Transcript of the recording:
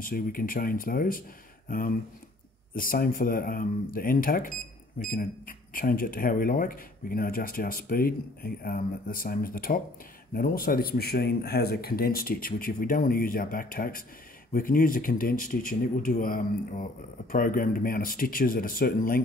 See, we can change those. The same for the end tack. We can change it to how we like. We can adjust our speed the same as the top. Now also this machine has a condensed stitch, which if we don't want to use our back tacks, we can use the condensed stitch and it will do a programmed amount of stitches at a certain length.